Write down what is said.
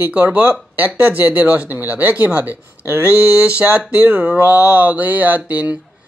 কি করব? একটা জেদের র সাথে মিলাবো। একইভাবে ঈশাতির রাদিয়াতিন।